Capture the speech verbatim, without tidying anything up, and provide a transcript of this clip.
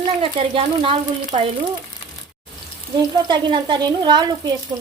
సన్నంగా తరిగాను నాలుగు ఉల్లిపాయలు. దీంట్లో తగినంత నేను రాళ్ళు ఉప్పు వేసుకుంటాను.